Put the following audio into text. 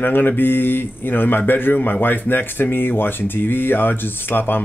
I'm gonna be, you know, in my bedroom, my wife next to me watching TV. I'll just slap on